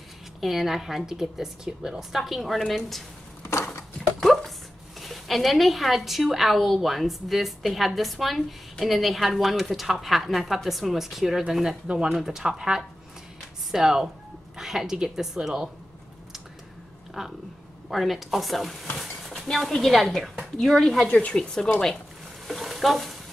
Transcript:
And I had to get this cute little stocking ornament. Whoops. And then they had two owl ones. They had this one, and then they had one with the top hat, and I thought this one was cuter than the one with the top hat. So I had to get this little ornament also. Now, okay, get out of here. You already had your treat, so go away. Go.